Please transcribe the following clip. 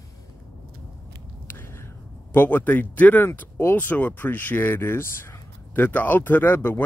But what they didn't also appreciate is that the Alter Rebbe,